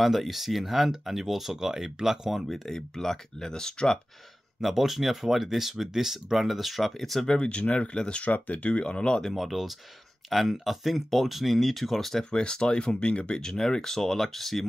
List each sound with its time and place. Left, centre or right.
0.0 s speech: centre
2.6 s speech: centre
4.6 s speech: centre
7.3 s speech: left
8.2 s speech: left
8.7 s speech: left
9.3 s speech: centre
12.3 s speech: left; by 14.7 s centre